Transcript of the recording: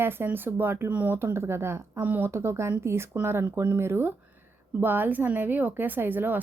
Essence bottle మూత ఉంటుంది కదా, ఆ మూతతో కానీ తీసుకున్నారనుకోండి మీరు, బాల్స్ అనేవి ఒకే సైజులో.